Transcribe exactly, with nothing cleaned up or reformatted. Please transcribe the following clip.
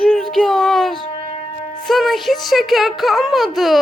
Rüzgar, sana hiç şeker kalmadı.